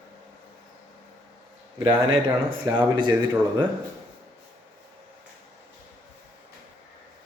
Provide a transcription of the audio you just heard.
Granite ആണ് സ്ലാബിൽ ചെയ്തിട്ടുള്ളത്.